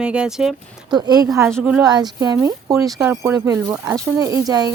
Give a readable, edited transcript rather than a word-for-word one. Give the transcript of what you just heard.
গেছে। তো এই ঘাসগুলো আজকে আমি পরিষ্কার করে ফেলবো। আসলে এই জায়গা।